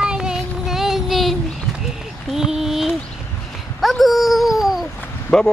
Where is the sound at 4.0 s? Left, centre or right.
Centre.